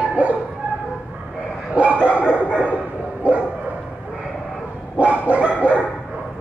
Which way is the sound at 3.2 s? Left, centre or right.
Right.